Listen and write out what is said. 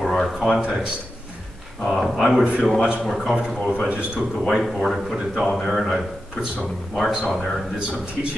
For our context. I would feel much more comfortable if I just took the whiteboard and put it down there and I put some marks on there and did some teaching.